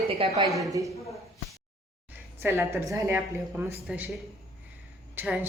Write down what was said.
ते काय पाहिजे ते. चला तर झाले आपले हो का मस्त असे छान.